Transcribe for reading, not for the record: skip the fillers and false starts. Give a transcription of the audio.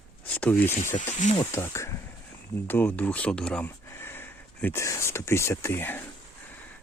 180, ну отак, до 200 грам від 150.